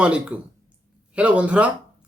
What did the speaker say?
আলাইকুম। হ্যালো বন্ধুরা,